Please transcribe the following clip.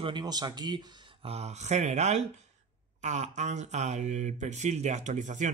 Venimos aquí a General, al perfil de actualización.